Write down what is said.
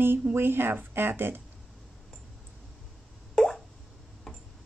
We have added.